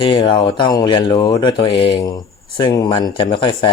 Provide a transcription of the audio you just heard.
ที่เราต้องเรียนรู้ด้วยตัวเอง ซึ่งมันจะไม่ค่อยแฟ